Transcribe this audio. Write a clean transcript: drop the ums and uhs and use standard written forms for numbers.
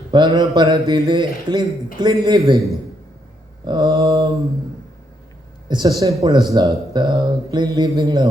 Para panatili, clean, clean living. It's as simple as that. Clean living lang.